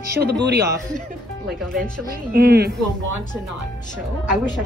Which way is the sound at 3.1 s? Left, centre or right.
Right.